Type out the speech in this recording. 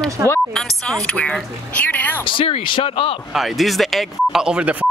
What? I'm software, here to help. Siri, shut up. All right, this is the egg over the.